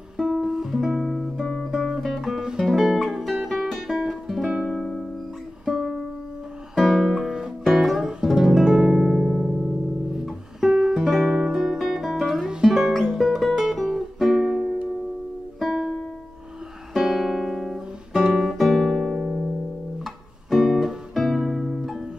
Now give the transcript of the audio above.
(no speech)